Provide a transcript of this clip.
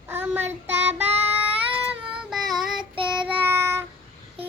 अमरताबा तेरा।